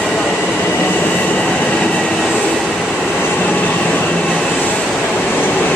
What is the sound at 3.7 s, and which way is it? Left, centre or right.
Vehicle, centre.